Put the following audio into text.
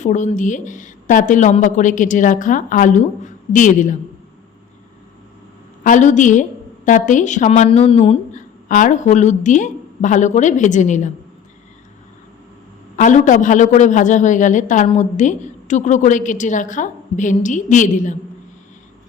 ফোড়ন দিয়ে তাতে লম্বা করে কেটে রাখা আলু দিয়ে দিলাম। আলু দিয়ে তাতে সামান্য নুন আর হলুদ দিয়ে ভালো করে ভেজে নিলাম। আলুটা ভালো করে ভাজা হয়ে গেলে তার মধ্যে টুকরো করে কেটে রাখা ভেন্ডি দিয়ে দিলাম।